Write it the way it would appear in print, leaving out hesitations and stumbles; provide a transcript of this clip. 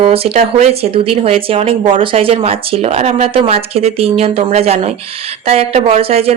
সেটা হয়েছে, দুদিন হয়েছে, অনেক বড় সাইজের মাছ ছিল। আর আমরা তো মাছ খেতে তিনজন, তোমরা জানোই, তাই একটা বড় সাইজের।